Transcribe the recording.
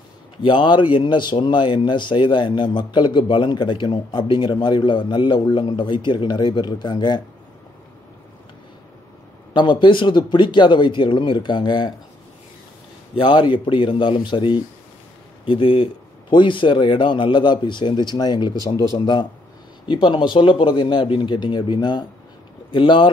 யார் என்ன சொன்னால் என்ன, செய்தால் என்ன, மக்களுக்கு பலன் கிடைக்கணும் அப்படிங்கிற மாதிரி உள்ள நல்ல உள்ளங்கொண்ட வைத்தியர்கள் நிறைய பேர் இருக்காங்க. நம்ம பேசுகிறது பிடிக்காத வைத்தியர்களும் இருக்காங்க. யார் எப்படி இருந்தாலும் சரி, இது போய் சேர்கிற இடம் நல்லதாக போய் சேர்ந்துச்சுன்னா எங்களுக்கு சந்தோஷம்தான். இப்போ நம்ம சொல்ல போகிறது என்ன அப்படின்னு கேட்டிங்க அப்படின்னா, எல்லாரும்.